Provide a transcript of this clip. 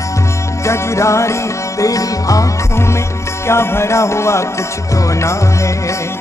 गजरारी तेरी आंखों में क्या भरा हुआ कुछ तो ना है।